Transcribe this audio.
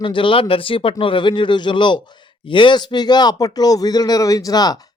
జిల్లా నర్సీపట్నం రెవెన్యూ డివిజన్లో ఏఎస్పీగా అప్పట్లో విధులు నిర్వహించిన